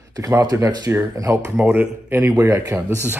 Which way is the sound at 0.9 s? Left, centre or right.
Right.